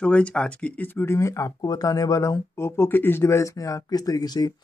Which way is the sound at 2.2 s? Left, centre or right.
Left.